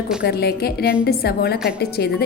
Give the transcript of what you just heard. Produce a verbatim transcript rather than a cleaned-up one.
കുക്കറിലേക്ക് രണ്ട് സവോള കട്ട് ചെയ്തത്.